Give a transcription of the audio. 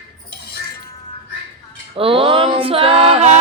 ఓం స్వాహ.